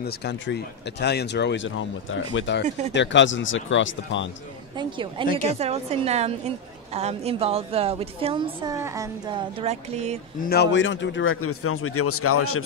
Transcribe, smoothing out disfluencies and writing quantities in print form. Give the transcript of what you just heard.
In this country, Italians are always at home with their cousins across the pond. Thank you. And you guys are also involved with films and directly? No, we don't do directly with films. We deal with scholarships.